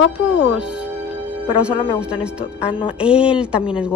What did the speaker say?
Guapos. Pero solo me gustan estos. Ah, no, él también es guapo.